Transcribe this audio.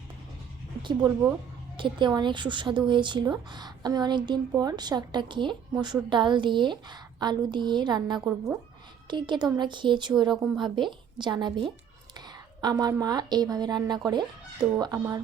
কি বলবো, খেতে অনেক সুস্বাদু হয়েছিল। আমি অনেক দিন পর শাকটাকে মসুর ডাল দিয়ে আলু দিয়ে রান্না করব। কে কে তোমরা খেয়েছো এরকমভাবে জানাবে। আমার মা এইভাবে রান্না করে, তো আমার।